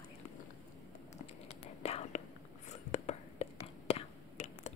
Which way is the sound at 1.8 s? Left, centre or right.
Left.